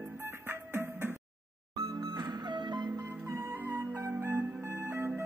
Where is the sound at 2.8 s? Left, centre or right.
Right.